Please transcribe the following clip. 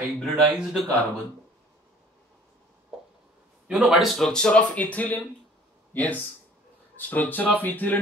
Hybridized carbon. You know what is structure of ethylene? Yes. Structure of ethylene.